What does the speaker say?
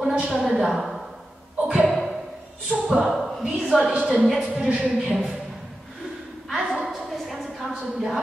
Und dann stand er da. Okay, super, wie soll ich denn jetzt bitte schön kämpfen? Also zog er das ganze Kramzeug wieder ab.